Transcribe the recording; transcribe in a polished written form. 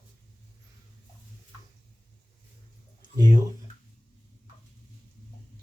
Yun.